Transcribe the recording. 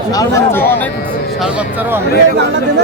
ষাঁড় বাচ্চা অনেক উঠছে, ষাঁড় বাচ্চারও।